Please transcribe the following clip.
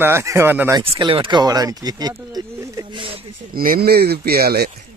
ఏమన్నా నా ఇసుకలే పట్టుకోవడానికి నిన్నే తిప్పియాలి.